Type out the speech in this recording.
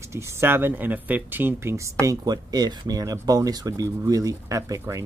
67 and a 15 pink stink. What if, man? A bonus would be really epic right